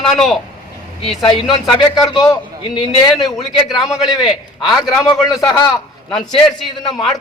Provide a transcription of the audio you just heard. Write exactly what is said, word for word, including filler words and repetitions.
ನಾನು ಈ ಸ ಇನ್ನೊಂದು ಸಭೆ ಕರೆದು ಇನ್ನು ಇನ್ನೇನು ಉಳಿಕೆ ಗ್ರಾಮಗಳಿವೆ, ಆ ಗ್ರಾಮಗಳನ್ನು ಸಹ ನಾನು ಸೇರಿಸಿ ಇದನ್ನ ಮಾಡ್.